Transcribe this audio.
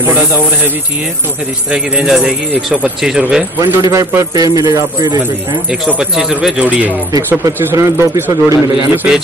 थोड़ा सा और हैवी चाहिए तो फिर इस तरह की रेंज आ जाएगी 125 रुपए। 125 पर पेयर मिलेगा आपको, ये देख सकते हैं। 125 रुपए जोड़ी है ये। 125 रुपए में 2 पीस का जोड़ी मिलेगा। ये पेच।